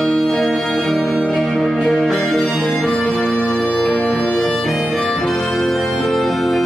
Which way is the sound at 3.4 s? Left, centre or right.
Centre.